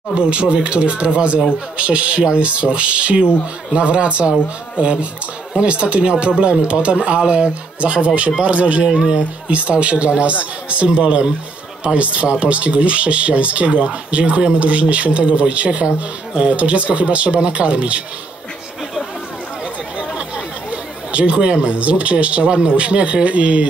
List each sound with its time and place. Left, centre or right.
0.1 s speech: right
8.8 s speech: centre
9.5 s speech: right
20.2 s speech: right